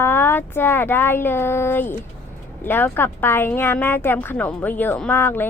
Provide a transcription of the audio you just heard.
จ้าได้เลย แล้วกลับไปเนี่ยแม่เตรียมขนมไว้เยอะมากเลย